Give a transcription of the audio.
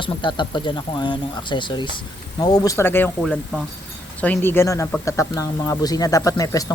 Magtatap ka dyan ng kung anong accessories. Mauubos talaga yung coolant mo. So hindi ganun ang pagtatap ng mga busina. Dapat may pwestong.